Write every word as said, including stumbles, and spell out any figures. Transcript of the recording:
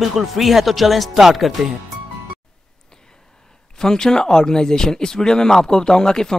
बिल्कुल फ्री है। तो चलें स्टार्ट करते हैं। फंक्शनल ऑर्गेनाइजेशन, इस वीडियो में मैं आपको बताऊंगा कि।